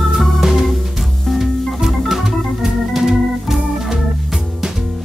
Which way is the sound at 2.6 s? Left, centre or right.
Centre.